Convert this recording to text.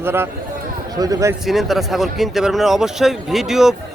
যারা শহীদুল ভাই চিনেন তারা ছাগল কিনতে পারবেন। আর অবশ্যই ভিডিও